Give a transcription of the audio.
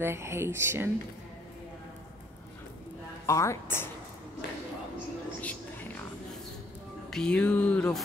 The Haitian art. Beautiful.